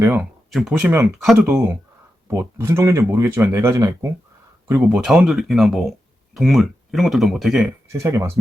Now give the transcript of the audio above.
지금 보시면 카드도 뭐 무슨 종류인지 모르겠지만 네 가지나 있고, 그리고 뭐 자원들이나 뭐 동물 이런 것들도 뭐 되게 세세하게 많습니다.